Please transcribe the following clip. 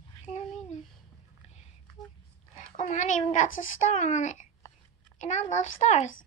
Oh, mine even got a star on it. And I love stars.